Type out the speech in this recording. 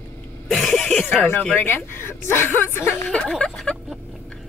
Starting over again.